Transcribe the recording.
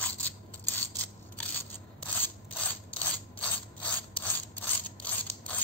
(no speech)